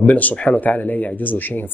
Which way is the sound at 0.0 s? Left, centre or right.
Left.